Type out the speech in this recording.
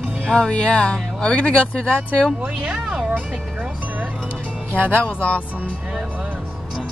Oh yeah. Are we gonna go through that too? Well, yeah, or I'll take the girls through it. Yeah, that was awesome. Yeah, it was.